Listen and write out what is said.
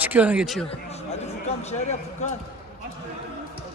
3-2 öne geçiyor. Hadi Furkan, bir şeyler yap Furkan.